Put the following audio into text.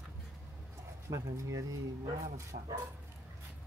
Bản thằng Nghĩa thì nó là bản.